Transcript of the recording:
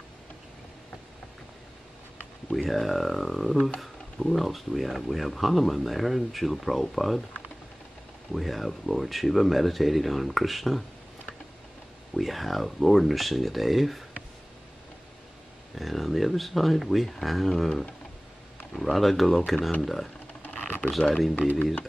We have, who else do we have? We have Hanuman there and Srila Prabhupada. We have Lord Shiva meditating on Krishna. We have Lord Nrsimhadev. And on the other side we have Radha Golokananda, the presiding deities